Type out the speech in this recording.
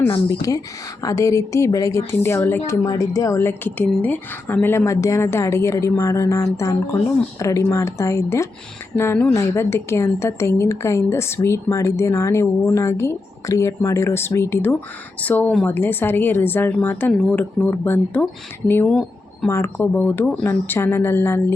ನಂಬಿಕೆ. ಅದೇ ರೀತಿ ಬೆಳಗ್ಗೆ ತಿಂಡಿ ಅವಲಕ್ಕಿ ಮಾಡಿದ್ದೆ, ಅವಲಕ್ಕಿ ತಿಂದೆ. ಆಮೇಲೆ ಮಧ್ಯಾಹ್ನದ ಅಡುಗೆ ರೆಡಿ ಮಾಡೋಣ ಅಂತ ಅಂದ್ಕೊಂಡು ರೆಡಿ ಮಾಡ್ತಾಯಿದ್ದೆ. ನಾನು ನೈವೇದ್ಯಕ್ಕೆ ಅಂತ ತೆಂಗಿನಕಾಯಿಂದ ಸ್ವೀಟ್ ಮಾಡಿದ್ದೆ. ನಾನೇ ಓನಾಗಿ ಕ್ರಿಯೇಟ್ ಮಾಡಿರೋ ಸ್ವೀಟ್ ಇದು. ಸೊ ಮೊದಲನೇ ಸಾರಿಗೆ ರಿಸಲ್ಟ್ ಮಾತ್ರ 100ಕ್ಕೆ 100 ಬಂತು. ನೀವು ಮಾಡ್ಕೋಬಹುದು. ನನ್ನ ಚಾನಲಲ್ಲಿ.